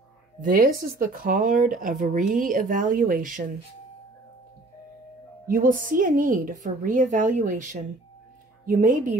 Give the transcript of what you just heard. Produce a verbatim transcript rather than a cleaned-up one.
This is the card of re-evaluation. You will see a need for re-evaluation. You may be